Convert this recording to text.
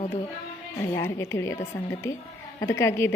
ಯಾರಿಗೆ ತಿಳಿಯದ ಸಂಗತಿ. ಅದಕ್ಕಾಗಿ.